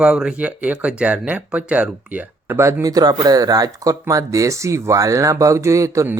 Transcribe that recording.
ભાવ રહ્યા 1050 રૂપિયા. ત્યારબાદ મિત્રો, આપણે રાજકોટમાં દેશી વાલના ભાવ જોઈએ તો.